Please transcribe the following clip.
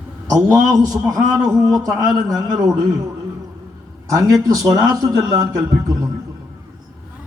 അള്ളാഹു സുബ്ഹാനഹു വ തആല ഞങ്ങളോട് അങ്ങക്ക് സ്വലാത്ത് ചൊല്ലാൻ കൽപ്പിക്കുന്നുണ്ട്.